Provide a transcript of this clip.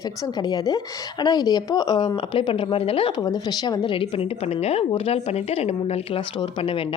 எஃபெக்ட்ஸும் கிடையாது. ஆனால் இது எப்போ அப்ளை பண்ணுற மாதிரி இருந்தாலும் அப்போ வந்து ஃப்ரெஷ்ஷாக வந்து ரெடி பண்ணிவிட்டு பண்ணுங்கள். ஒரு நாள் பண்ணிவிட்டு 2-3 நாளைக்கெல்லாம் ஸ்டோர் பண்ண வேண்டாம்.